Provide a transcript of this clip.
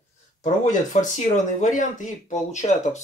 Проводят форсированный вариант и получают